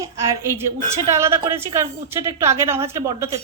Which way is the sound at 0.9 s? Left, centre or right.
Centre.